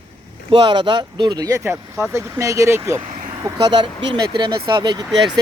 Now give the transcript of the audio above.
Bu arada durdu. Yeter. Fazla gitmeye gerek yok. Bu kadar 1 metre mesafe giderse.